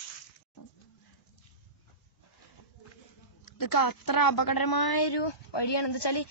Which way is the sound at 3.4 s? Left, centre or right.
Left.